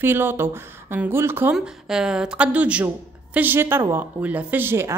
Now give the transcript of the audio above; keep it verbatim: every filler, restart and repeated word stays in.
في l'auto. نقول لكم آه تقدوا تجو في ال G trois ولا في ال G.